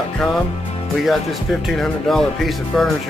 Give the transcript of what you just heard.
.com. We got this $1,500 piece of furniture.